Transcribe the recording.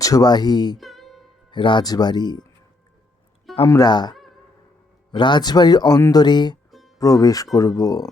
ঐতিহ্যবাহী রাজবাড়ি। আমরা রাজবাড়ির অন্দরে প্রবেশ করব।